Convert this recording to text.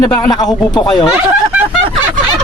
Na ba nakahubo po kayo?